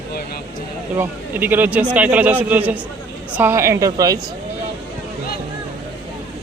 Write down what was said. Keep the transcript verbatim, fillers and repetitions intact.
এবং এদিকে রয়েছে স্কাই কালার জার্সিতে রয়েছে সাহা এন্টারপ্রাইজ।